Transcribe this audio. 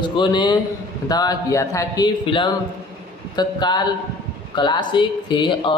ने दावा किया था कि फिल्म तत्काल क्लासिक थी।